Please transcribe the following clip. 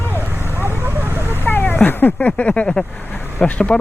കഷ്ടപ്പാട്.